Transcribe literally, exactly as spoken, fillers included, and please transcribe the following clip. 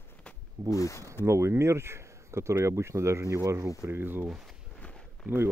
Будет новый мерч, который я обычно даже не вожу, привезу. Ну и